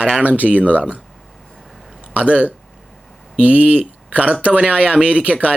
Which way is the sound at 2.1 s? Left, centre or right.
Right.